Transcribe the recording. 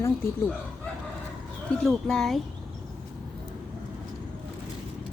ลังติดลูก ติดลูกหลาย